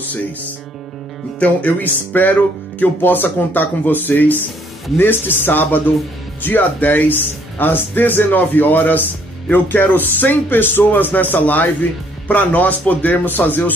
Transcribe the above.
Vocês. Então eu espero que eu possa contar com vocês neste sábado, dia 10, às 19 horas. Eu quero 100 pessoas nessa live para nós podermos fazer o